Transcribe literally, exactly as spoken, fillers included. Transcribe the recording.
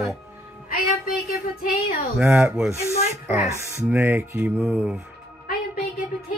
I got bacon potatoes. That was a snaky move. I have bacon potatoes.